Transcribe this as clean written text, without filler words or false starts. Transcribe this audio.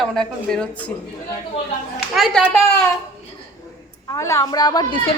আমরা এখন বেরোচ্ছি। এই টাটা। তাহলে আমরা আবার ডিসেম্বর।